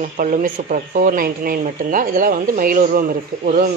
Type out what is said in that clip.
பல்லுமே சூப்பராக 499 மட்டும்தான். இதெல்லாம் வந்து மயில் உருவம் இருக்குது. உருவம்.